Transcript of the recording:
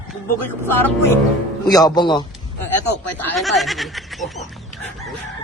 Bugbugay ko pa sa harap ko eh. Uy, yabang ah. Eh, eto, pahitayan tayo.